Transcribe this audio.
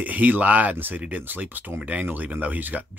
He lied and said he didn't sleep with Stormy Daniels, even though he's got